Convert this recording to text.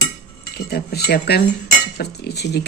Kita persiapkan seperti sedikit.